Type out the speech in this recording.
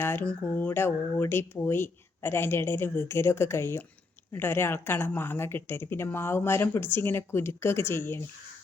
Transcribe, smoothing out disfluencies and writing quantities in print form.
എല്ലാവരും കൂടെ ഓടിപ്പോയി അതിന്റെ ഇടയിൽ വികലമൊക്കെ കഴിയും. എന്നിട്ട് ഒരാൾക്കാണ് ആ മാങ്ങ കിട്ടൽ. പിന്നെ മാവ് മരം പിടിച്ചിങ്ങനെ കുലുക്കുകയൊക്കെ ചെയ്യാണ്.